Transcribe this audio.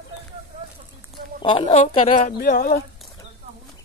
Ah, não, cara, é a biola.